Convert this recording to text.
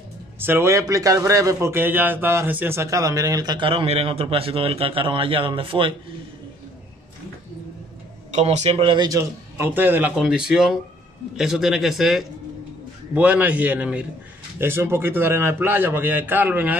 Se lo voy a explicar breve porque ella está recién sacada. Miren el cascarón, miren otro pedacito del cascarón allá donde fue. Como siempre le he dicho a ustedes, la condición, eso tiene que ser buena higiene, miren. Eso es un poquito de arena de playa para que ya escarben.